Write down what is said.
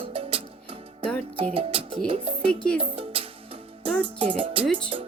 4 kere 2 8. 4 kere 3.